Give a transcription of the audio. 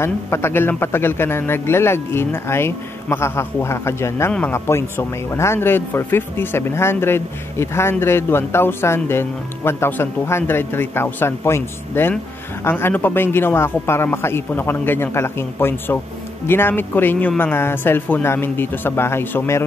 Patagal ng patagal ka na naglalagin ay makakakuha ka dyan ng mga points. So may 100, 450, 700, 800, 1,000, then 1,200, 3,000 points. Then, ang ano pa ba yung ginawa ko para makaipon ako ng ganyang kalaking points? So, ginamit ko rin yung mga cellphone namin dito sa bahay. So, meron